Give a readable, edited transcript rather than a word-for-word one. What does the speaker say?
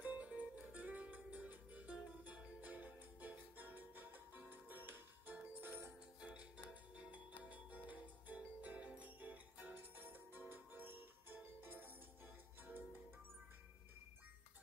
(no speech)